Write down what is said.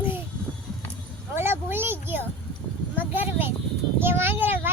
ઓલો ભૂલી ગયો મગરબેન કે વાંદરા.